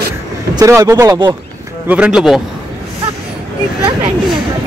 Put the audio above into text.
சரி வா, இப்போ போகலாம், போ. இப்போ ஃப்ரண்ட்ல போ. இப்போ ஃப்ரண்ட்ல.